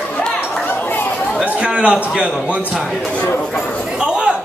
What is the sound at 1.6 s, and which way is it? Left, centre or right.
Speech, right.